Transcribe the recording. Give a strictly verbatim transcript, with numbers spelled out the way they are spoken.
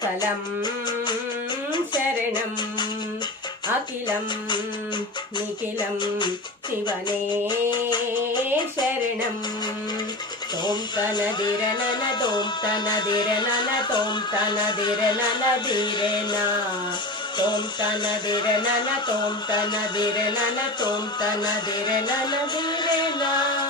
సకలం శరణం అఖిలం నిఖిలం శివనే శరణం. తోం తన దిరనన తోం తన దిరనన తోం తన దిరనన దిరన తోం తన దిరనన తోం తన దిరనన తోం తన దిరనన దిరన.